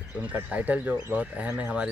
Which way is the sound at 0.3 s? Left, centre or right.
Centre.